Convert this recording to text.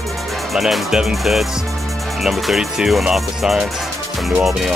My name is Devin Pitts, number 32 on the AquaScience from New Albany,